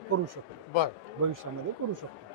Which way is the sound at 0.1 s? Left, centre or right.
Right.